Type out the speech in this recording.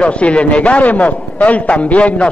Si le negáremos, Él también nos